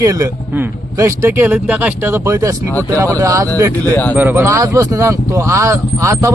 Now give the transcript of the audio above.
केलं, कष्ट केलं आणि त्या कष्टाचं फळ त्यासनी कुठं ना कुठं आज भेटलं. पण आज बसणं सांगतो, आता.